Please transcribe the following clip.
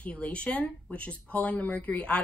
Chelation, which is pulling the mercury out